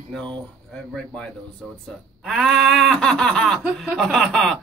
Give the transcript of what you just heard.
No, I'm right by those, so it's a... Ah!